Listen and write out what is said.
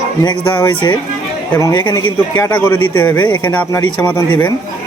Next দেওয়া হয়েছে এবং এখানে কিন্তু ক্যাটাগরি দিতে হবে, এখানে আপনার ইচ্ছা মতন দিবেন।